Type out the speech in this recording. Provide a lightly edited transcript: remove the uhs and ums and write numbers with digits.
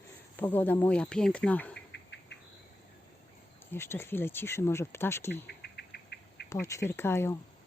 Pogoda moja piękna. Jeszcze chwilę ciszy, może ptaszki poćwierkają.